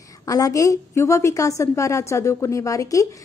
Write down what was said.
అలాగే యువ వికాసం ద్వారా చదువుకునే వారికి